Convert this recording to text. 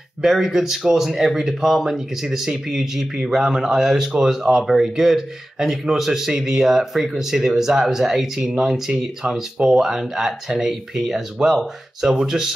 Very good scores in every department. You can see the CPU, GPU, RAM, and I/O scores are very good. And you can also see the frequency that it was at. It was at 1890 times 4 and at 1080p as well. So we'll just